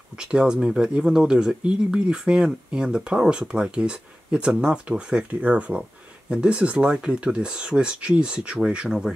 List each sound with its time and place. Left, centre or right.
0.2 s speech: centre